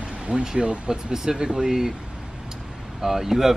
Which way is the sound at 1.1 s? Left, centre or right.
Centre.